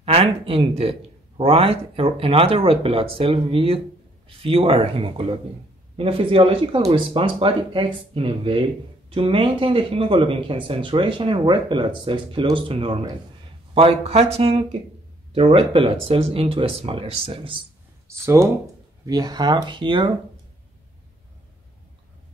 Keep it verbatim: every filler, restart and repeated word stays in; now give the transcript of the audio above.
And in the right, another red blood cell with fewer hemoglobin. In a physiological response, body acts in a way to maintain the hemoglobin concentration in red blood cells close to normal by cutting the red blood cells into smaller cells. So we have here.